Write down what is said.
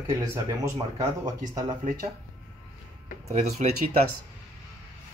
Que les habíamos marcado, aquí está la flecha. Trae dos flechitas.